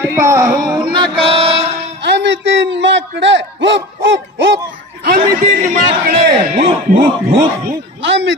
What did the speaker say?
पाहू नका. आम्ही तीन माकडे हुप हुप हुप. आम्ही तीन माकडे हुप हुप हुप. आम्ही.